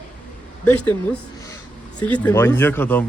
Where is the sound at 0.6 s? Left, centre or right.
Centre.